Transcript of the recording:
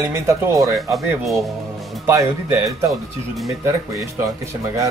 Alimentatore avevo un paio di Delta, ho deciso di mettere questo, anche se magari